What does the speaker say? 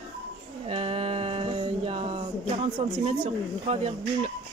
Il y a 40 cm sur 3,.